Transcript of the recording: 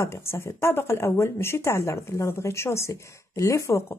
صافي الطابق الأول ماشي تاع الأرض، الأرض rez-de-chaussée، اللي فوقه.